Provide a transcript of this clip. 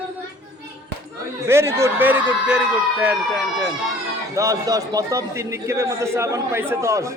Very good, very good, very good. 10, 10, 10, 10, 10। প্রথম তিন নিক্ষেপের মধ্যে শ্রাবণ পাইছে 10।